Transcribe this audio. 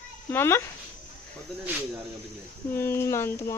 మామ. అంత.